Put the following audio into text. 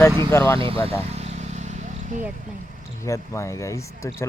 હરાજી કરવાની બધા. હિયતમાં ગાઈસ, તો ચલો.